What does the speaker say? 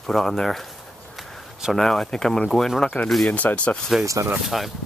Put on there. So now I think I'm going to go in. We're not going to do the inside stuff today. It's not enough time.